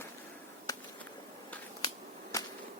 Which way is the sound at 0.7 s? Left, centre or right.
Centre.